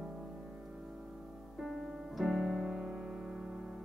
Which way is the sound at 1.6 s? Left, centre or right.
Centre.